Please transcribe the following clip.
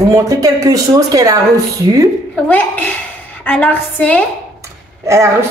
Vous montrer quelque chose qu'elle a reçu. Ouais. Alors c'est... Elle a reçu.